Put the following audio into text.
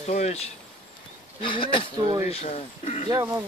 Арестович. Арестович. Я вам.